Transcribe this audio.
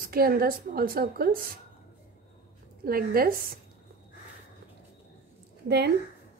उसके अंदर small circles like this. Then